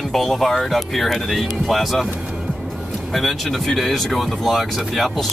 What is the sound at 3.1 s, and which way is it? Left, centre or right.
Speech, centre.